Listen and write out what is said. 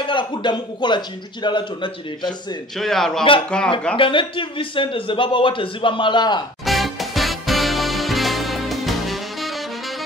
Kuddamu kukola kintu kirala kyonna kireeta ssente. Show ya Lwamukaaga. Nga ne TV ssente ze babawa tezibamala.